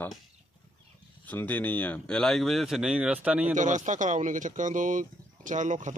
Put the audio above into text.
सुनती नहीं है, एलाई की वजह से नहीं, रास्ता नहीं है तो रास्ता खराब होने के चक्कर में 2-4 लोग खत्म।